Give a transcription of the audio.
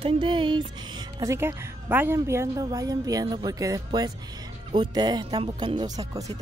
Days. Así que vayan viendo, vayan viendo, porque después ustedes están buscando esas cositas.